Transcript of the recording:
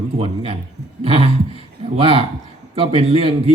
มควรเหมือนกันนะแต่ว่าก็เป็นเรื่องที่